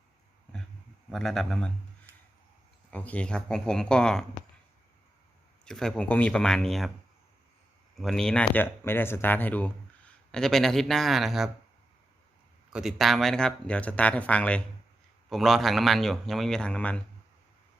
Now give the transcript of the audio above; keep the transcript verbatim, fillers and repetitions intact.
นะวัดระดับน้ำมัน โอเคครับ ของผมก็ ชุดไฟผมก็มีประมาณนี้ครับ วันนี้น่าจะไม่ได้สตาร์ทให้ดู น่าจะเป็นอาทิตย์หน้านะครับ กดติดตามไว้นะครับ เดี๋ยวสตาร์ทให้ฟังเลย ผมรอถังน้ำมันอยู่ ยังไม่มีถังน้ำมัน